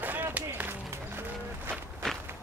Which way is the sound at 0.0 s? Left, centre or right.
Right.